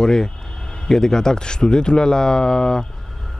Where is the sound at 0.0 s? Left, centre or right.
Centre.